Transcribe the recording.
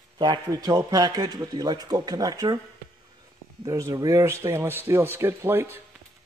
Factory tow package with the electrical connector. There's the rear stainless steel skid plate.